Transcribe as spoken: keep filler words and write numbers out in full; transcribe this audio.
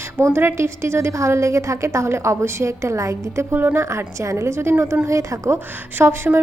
বন্ধুরা, টিপসটি যদি ভালো লেগে থাকে তাহলে অবশ্যই একটা লাইক দিতে ভুলো না, আর চ্যানেলে যদি নতুন হয়ে থাকো সবসময়।